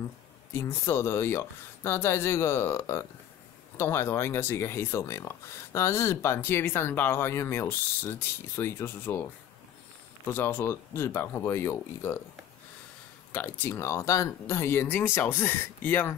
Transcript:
银色的而已哦。那在这个动画的话，应该是一个黑色眉毛。那日版 TAB 38的话，因为没有实体，所以就是说不知道说日版会不会有一个改进了啊。但眼睛小是一样。